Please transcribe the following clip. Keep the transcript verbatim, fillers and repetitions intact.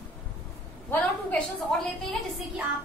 One और two questions और लेते हैं जिससे कि आप।